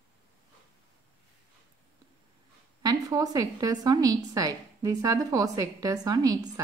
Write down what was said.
And 4 sectors on each side. These are the 4 sectors on each side.